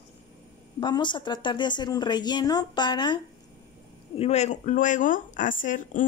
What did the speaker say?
Vamos a tratar de hacer un relleno para luego hacer